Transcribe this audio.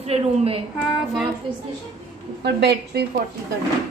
दूसरे रूम में। हाँ, वहाँ पे इसने ऊपर बेड पे पॉटी कर दी।